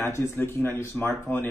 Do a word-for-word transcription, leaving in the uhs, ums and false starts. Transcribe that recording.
Not just looking on your smartphone.